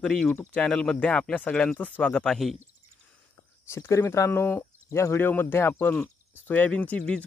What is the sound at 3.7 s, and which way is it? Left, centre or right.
Speech, left.